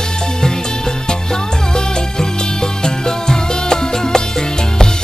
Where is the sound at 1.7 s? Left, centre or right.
Left.